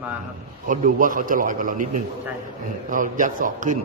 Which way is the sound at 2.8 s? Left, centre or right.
Right.